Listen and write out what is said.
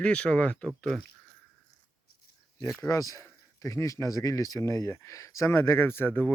Тобто якраз технічна зрілість у неї є. Саме деревце доволі.